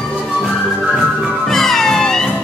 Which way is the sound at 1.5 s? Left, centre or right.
Centre.